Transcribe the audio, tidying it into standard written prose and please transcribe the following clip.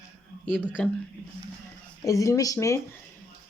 İyi bakın. Ezilmiş mi?